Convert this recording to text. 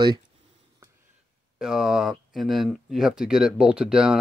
And then you have to get it bolted down.